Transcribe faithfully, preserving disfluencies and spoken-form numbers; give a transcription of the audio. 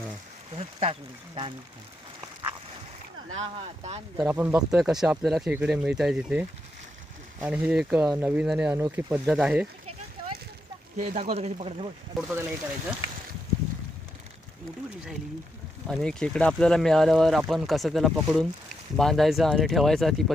तसंच टाक ताण ना हा ताण. तर आपण बघतोय कसे आपल्याला खेकडे मिळत आहेत इथे आणि ही एक अ, नवीन आणि अनोखी पद्धत आहे. हे दाखवतो कशी पकडायचं बघ. थोडं त्याला हे करायचं. मोठी भेटली सायली. आणि खेकडा आपल्याला मिळाल्यावर आपण कसं त्याला पकडून बांधायचा आणि ठेवायचा ती.